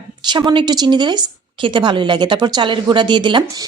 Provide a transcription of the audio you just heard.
সামান্য একটু চিনি দিলে খেতে ভালোই লাগে। তারপর চালের গুঁড়া দিয়ে দিলাম।